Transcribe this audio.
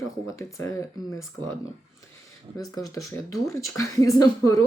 Рахувати це не складно. Ви скажете, що я дурочка і заморочка.